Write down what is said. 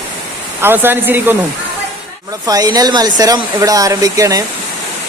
അവസാനിച്ചിരിക്കുന്നു. നമ്മുടെ ഫൈനൽ മത്സരം ഇവിടെ ആരംഭിക്കുകയാണ്.